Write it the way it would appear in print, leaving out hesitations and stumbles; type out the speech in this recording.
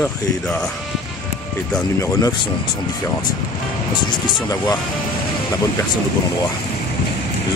Et d'un numéro 9 sont différentes. C'est juste question d'avoir la bonne personne au bon endroit.